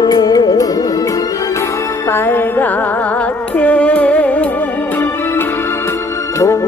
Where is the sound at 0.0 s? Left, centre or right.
Left.